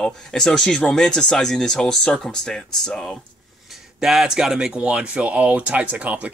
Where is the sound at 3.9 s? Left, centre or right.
Centre; by 6.3 s right.